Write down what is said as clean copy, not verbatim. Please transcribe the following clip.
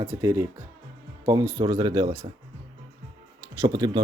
Рік. Повністю розрядилася. Що потрібно?